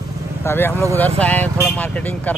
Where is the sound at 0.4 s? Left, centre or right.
Centre.